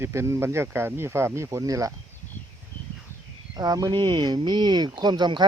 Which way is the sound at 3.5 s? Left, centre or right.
Right.